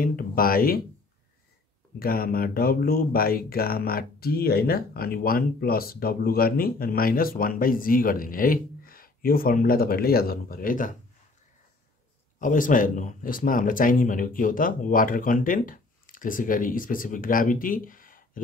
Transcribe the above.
By gamma W by gamma T हैन, अनि 1 plus W गर्ने अनि माइनस 1 बाई जी गरिदिने है। यो फर्मुला तपाईहरुले याद गर्नु पर्यो है त। अब यसमा हेर्नु, यसमा हामीलाई चाहिने भनेको के हो त? वाटर कन्टेन्ट, त्यसै गरी स्पेसिफिक ग्राभिटी।